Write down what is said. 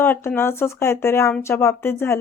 वाटतं ना, असंच काहीतरी आमच्या बाबतीत झालं.